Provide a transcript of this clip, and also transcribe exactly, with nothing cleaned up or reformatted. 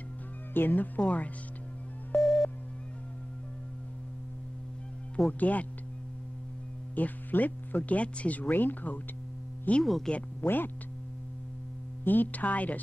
In the forest. Forget. If Flip forgets his raincoat, he will get wet. He tied a